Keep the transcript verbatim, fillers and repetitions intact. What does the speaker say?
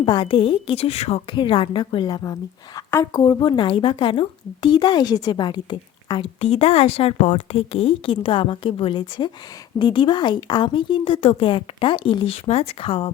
বাদে কিছু শখের রান্না করলাম আমি। আর করব নাই বা কেন, দিদা এসেছে বাড়িতে। আর দিদা আসার পর থেকেই কিন্তু আমাকে বলেছে, দিদিভাই আমি কিন্তু তোকে একটা ইলিশ মাছ খাওয়াবো।